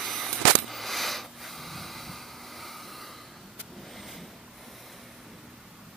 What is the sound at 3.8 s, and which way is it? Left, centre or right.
Vehicle, centre.